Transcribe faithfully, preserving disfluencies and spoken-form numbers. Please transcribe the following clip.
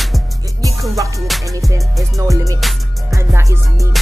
You can rock it with anything. There's no limits, and that is me.